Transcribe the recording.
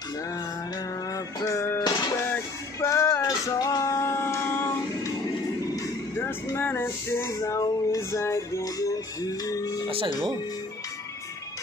Not a perfect person. There's many things I wish I didn't do. Lakasan mo.